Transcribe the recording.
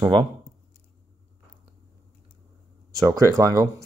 Move on. So critical angle,